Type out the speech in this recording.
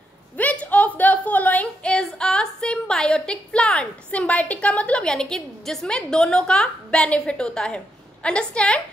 Which of the following is a symbiotic plant? Symbiotic का मतलब यानी कि जिसमें दोनों का बेनिफिट होता है। अंडरस्टैंड?